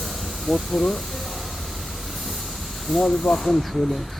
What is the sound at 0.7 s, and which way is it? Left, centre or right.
Speech, centre.